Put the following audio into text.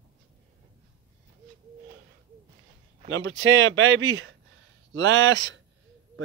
Number 10, baby. Last but